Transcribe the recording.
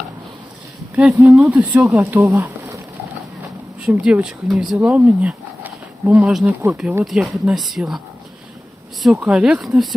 5 минут и все готово. В общем, девочка не взяла у меня бумажную копию. Вот я подносила. Все корректно, все.